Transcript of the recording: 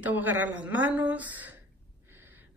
Voy a agarrar las manos.